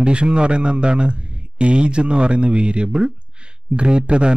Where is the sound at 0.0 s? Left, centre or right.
Right.